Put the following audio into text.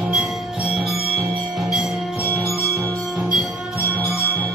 (no speech)